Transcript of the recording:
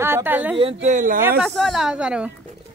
Está pendiente las... ¿Qué pasó, Lázaro?